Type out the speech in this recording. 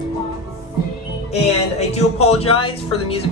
And I do apologize for the music.